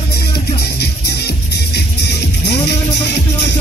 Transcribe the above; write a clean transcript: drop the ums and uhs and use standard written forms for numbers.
മുട്ടുകാഴ്ച. മൂന്നാം നമ്പർ മുട്ടുകാഴ്ച.